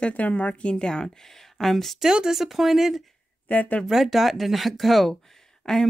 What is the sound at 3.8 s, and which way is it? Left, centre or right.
Speech, centre.